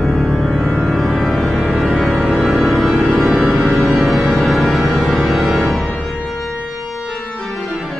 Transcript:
(no speech)